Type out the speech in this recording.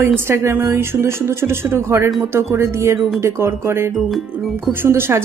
ইনস্টাগ্রামে ওই সুন্দর সুন্দর ছোট ছোট ঘরের মতো করে দিয়ে রুম ডেকর করে, রুম খুব সুন্দর সাজিয়ে।